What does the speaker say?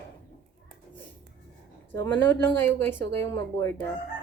So, manood lang kayo guys. Huwag kayong mabored ah.